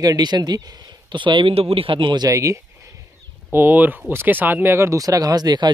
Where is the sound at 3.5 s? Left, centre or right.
Right.